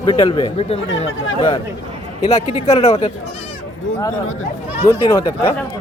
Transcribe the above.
Beetle बे. बर, हिला किती करडं होत्यात? दोन तीन होत्यात का?